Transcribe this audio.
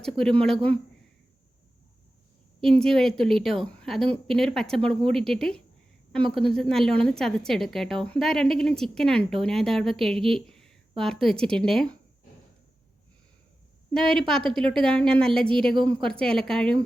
കുറച്ച് കുരുമുളകും ഇഞ്ചി വെളുത്തുള്ളി കേട്ടോ, അതും പിന്നെ ഒരു പച്ചമുളകും കൂടി ഇട്ടിട്ട് നമുക്കൊന്ന് നല്ലോണം ഒന്ന് ചതച്ചെടുക്കാം കേട്ടോ. ഇതാ 2 കിലോ ചിക്കനാണ് കേട്ടോ. ഞാൻ ഇതവിടെ കഴുകി വാർത്ത് വെച്ചിട്ടുണ്ട്. ഇതാ ഒരു പാത്രത്തിലോട്ട് ഇതാ ഞാൻ നല്ല ജീരകവും കുറച്ച് ഏലക്കായും.